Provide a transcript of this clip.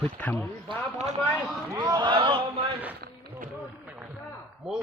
พฤติธรรม ฟ้าพร้อมไหมพร้อมไหม